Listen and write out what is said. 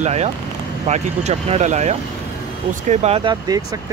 डलाया, बाकी कुछ अपना डलाया। उसके बाद आप देख सकते।